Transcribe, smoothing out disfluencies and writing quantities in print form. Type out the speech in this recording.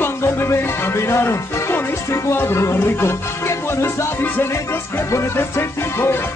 Cuando me ven caminar con este cuadro rico, qué bueno está, dicen ellos, qué bueno es ese tipo.